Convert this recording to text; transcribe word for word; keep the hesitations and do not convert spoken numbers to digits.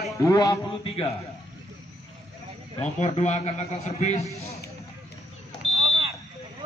dua puluh tiga. Nomor dua akan melakukan servis.